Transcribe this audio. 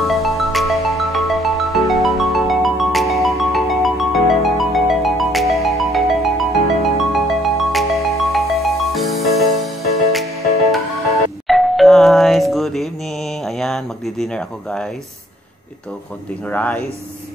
Guys, good evening. Ayan, magdi-dinner ako guys. Ito, konting rice.